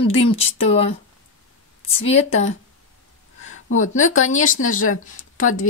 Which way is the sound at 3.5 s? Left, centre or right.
Left.